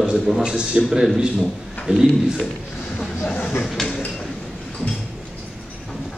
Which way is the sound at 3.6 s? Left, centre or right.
Centre.